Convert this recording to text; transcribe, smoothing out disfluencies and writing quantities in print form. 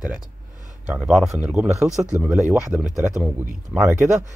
الثلاثة. يعني بعرف ان الجملة خلصت لما بلاقي واحدة من الثلاثة موجودين. معنى كده.